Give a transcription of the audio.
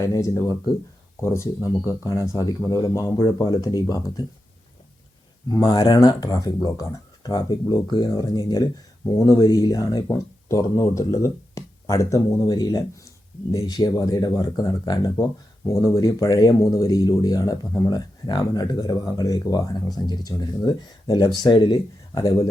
ഡ്രൈനേജിന്റെ work കുറച്ച് നമുക്ക് കാണാൻ സാധിക്കും. അതുപോലെ മാമ്പുഴ പാലത്തിന്റെ ഈ ഭാഗത്ത് മരണ ട്രാഫിക് ബ്ലോക്കാണ്. ട്രാഫിക് ബ്ലോക്ക് എന്ന് പറഞ്ഞു കഴിഞ്ഞാൽ 3 വരിയിലാണ് ഇപ്പോൾ തുറന്നു കൊടുത്തിട്ടുള്ളത്. അടുത്ത 3 വരിയിലെ ദേശീയപാതയുടെ വർക്ക് നടക്കാനുണ്ട്. അപ്പോൾ 3 വരി, പഴയ 3 വരിയിലൂടെയാണ് ഇപ്പോൾ നമ്മൾ രാമനാട്ടുകര ഭാഗങ്ങളിലേക്ക് വാഹനങ്ങൾ സഞ്ചരിച്ചുകൊണ്ടിരിക്കുന്നത്. ലെഫ്റ്റ് സൈഡിൽ അതേപോലെ.